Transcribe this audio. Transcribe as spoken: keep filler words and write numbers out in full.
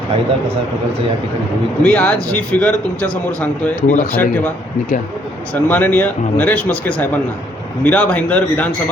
फायदा कसा प्रकारचा या ठिकाणी होईल? मी आज ही फिगर तुमच्यासमोर सांगतोय, ती लक्षात ठेवा. निक्या. सन्माननीय नरेश म्हस्के साहेबांना मीरा भाईंदर विधानसभा.